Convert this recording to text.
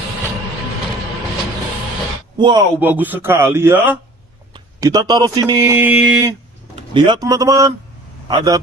Wow, bagus sekali ya. Kita taruh sini. Lihat teman-teman, ada